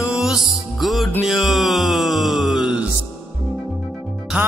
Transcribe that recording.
Good news.